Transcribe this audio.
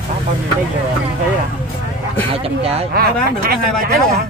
Bao nhiêu trái dừa miễn phí là? 200 trái. Bán được 2-3 trái.